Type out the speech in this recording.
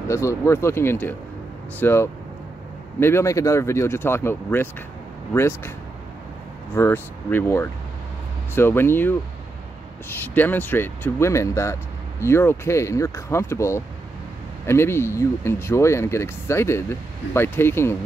That's worth looking into. So maybe I'll make another video just talking about risk versus reward. So when you demonstrate to women that you're okay and you're comfortable, and maybe you enjoy and get excited by taking